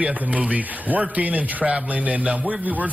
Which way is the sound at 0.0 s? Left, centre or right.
Right.